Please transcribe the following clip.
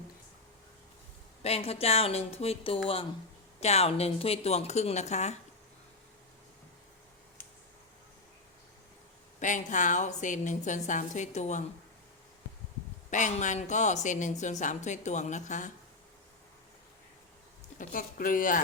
แป้งข้าวเจ้า1ถ้วยตวง เจ้า1ถ้วยตวงครึ่งนะคะ แป้งเท้าเศษ1/3ถ้วยตวง แป้งมันก็เศษ1/3ถ้วยตวงนะคะ แล้วก็เกลือ